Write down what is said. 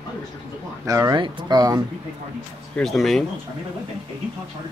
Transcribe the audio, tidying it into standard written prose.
All right, here's the main.